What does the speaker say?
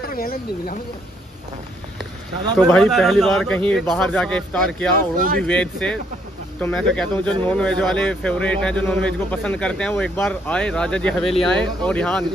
तो भाई पहली बार कहीं बाहर जाके इफ्तार किया और वो भी वेज से। तो मैं तो कहता हूँ जो नॉन वेज वाले फेवरेट हैं, जो नॉन वेज को पसंद करते हैं, वो एक बार आए राजा जी हवेली आए और यहाँ।